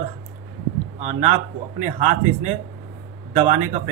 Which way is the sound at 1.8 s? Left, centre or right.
Right.